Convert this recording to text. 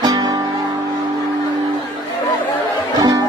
(no speech)